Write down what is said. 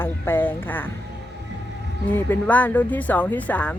างแปลงค่ะ นี่เป็นว่านรุ่นที่2ที่3